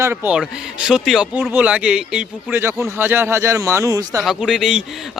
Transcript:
পর সত্যি অপূর্ব লাগে এই পুকুরে যখন হাজার হাজার মানুষ ঠাকুরের এই